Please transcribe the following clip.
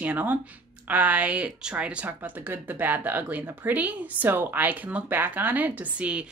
Channel, I try to talk about the good, the bad, the ugly, and the pretty, so I can look back on it to see